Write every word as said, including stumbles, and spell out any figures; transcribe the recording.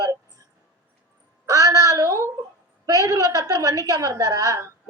ஆனாலும் பேதுருவை கர்த்தர் மன்னிக்காம இருந்தாரா?